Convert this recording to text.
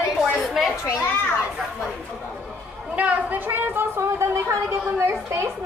Enforcement. Trainers. No, so the trainers don't swim with them. They kind of give them their space.